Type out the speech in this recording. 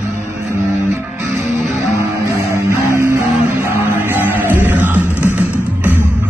(no speech)